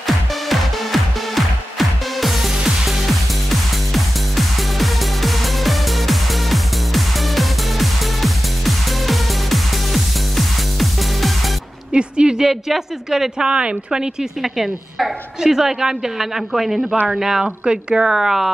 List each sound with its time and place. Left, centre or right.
0.0 s music: centre
11.9 s speech: centre
14.4 s a woman's voice: centre